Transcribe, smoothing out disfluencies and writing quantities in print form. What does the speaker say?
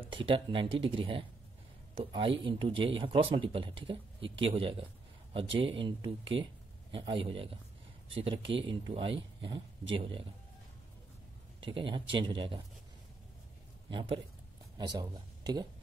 Theta 90 degree है तो आई into जे यहाँ क्रॉस मल्टीपल है, ठीक है, ये के हो जाएगा और जे इंटू के यहाँ आई हो जाएगा। उसी तरह के इंटू आई यहाँ जे हो जाएगा, ठीक है, यहाँ चेंज हो जाएगा, यहाँ पर ऐसा होगा, ठीक है।